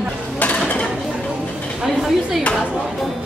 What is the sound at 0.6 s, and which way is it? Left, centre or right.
Mechanisms, centre.